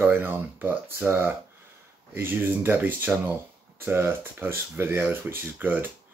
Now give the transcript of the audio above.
Going on, but he's using Debbie's channel to post some videos, which is good.